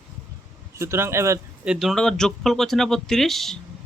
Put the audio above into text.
সুতরাং এবার এই দুটোটার যোগফল করছে না 32।